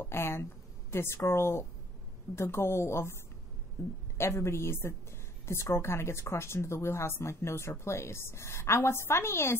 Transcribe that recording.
And this girl, the goal of everybody is that this girl kind of gets crushed into the wheelhouse and, like, knows her place. And what's funny is